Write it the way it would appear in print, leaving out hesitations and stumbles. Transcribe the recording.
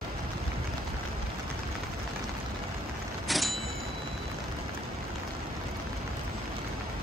(no speech)